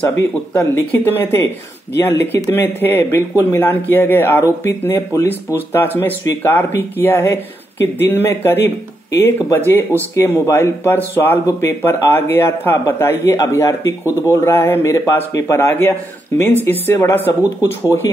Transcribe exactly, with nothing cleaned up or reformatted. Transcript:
सभी उत्तर लिखित में थे। जी हाँ, लिखित में थे, बिल्कुल मिलान किया गया। आरोपित ने पुलिस पूछताछ में स्वीकार भी किया है कि दिन में करीब एक बजे उसके मोबाइल पर सॉल्व पेपर आ गया था। बताइए, अभ्यर्थी खुद बोल रहा है मेरे पास पेपर आ गया, मीन्स इससे बड़ा सबूत कुछ हो ही।